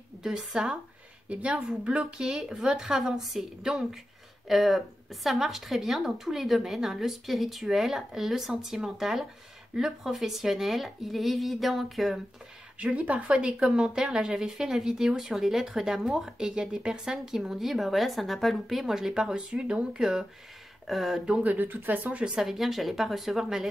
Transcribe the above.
de ça, eh bien vous bloquez votre avancée. Donc, ça marche très bien dans tous les domaines, hein, le spirituel, le sentimental, le professionnel. Il est évident que je lis parfois des commentaires, là j'avais fait la vidéo sur les lettres d'amour et il y a des personnes qui m'ont dit, bah voilà, ça n'a pas loupé, moi je ne l'ai pas reçu, donc de toute façon je savais bien que je n'allais pas recevoir ma lettre.